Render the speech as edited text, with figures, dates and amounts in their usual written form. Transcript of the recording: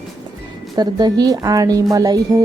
तर दही आणि मलाई हे.